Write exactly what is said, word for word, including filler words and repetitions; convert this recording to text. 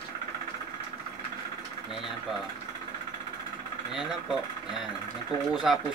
Yan, yan po. Yan lang po. Yan. Nagkukusa po.